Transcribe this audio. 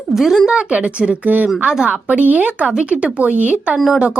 விருந்தா கிடைச்சிருக்கு. அத அப்படியே கவிக்கிட்டு போய் தன்னோட